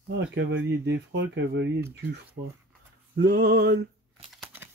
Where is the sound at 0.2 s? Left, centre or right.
Right.